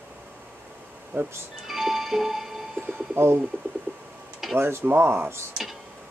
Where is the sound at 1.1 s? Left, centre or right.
Right.